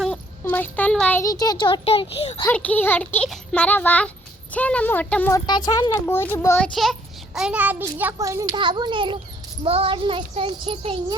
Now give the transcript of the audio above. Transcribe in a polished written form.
મસ્તન વાયરી છે ચોટલ હડકી હડકી. મારા વાર છે ને મોટા મોટા છે ને, ગોજ બહુ છે. અને આ બીજા કોઈનું ધાબુ ને એલું બહુ જ મસ્ત છે. તો અહીંયા.